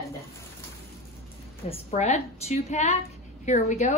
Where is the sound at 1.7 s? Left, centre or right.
Left.